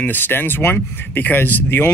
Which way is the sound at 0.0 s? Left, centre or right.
Left.